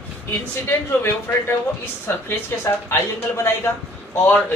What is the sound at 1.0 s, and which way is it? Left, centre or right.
Speech, left.